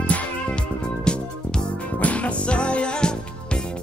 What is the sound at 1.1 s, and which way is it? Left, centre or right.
Music, left.